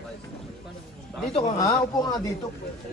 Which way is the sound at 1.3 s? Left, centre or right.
Centre.